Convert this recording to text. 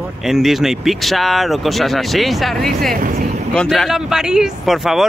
En Disney Pixar o cosas Disney así. Pixar, dice. Sí. Disneyland París. Por favor.